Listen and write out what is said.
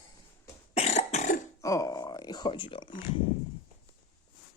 Oj, chodź do mnie.